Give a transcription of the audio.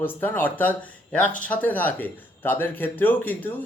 অবস্থান অর্থাৎ একসাথে থাকে, তাদের ক্ষেত্রেও কিন্তু।